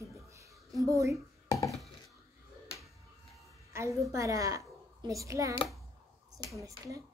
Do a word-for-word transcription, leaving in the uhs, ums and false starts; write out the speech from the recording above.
Un bowl, algo para mezclar, se puede mezclar.